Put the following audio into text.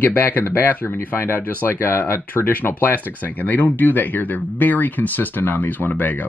Get back in the bathroom and you find out just like a traditional plastic sink. And they don't do that here. They're very consistent on these Winnebago.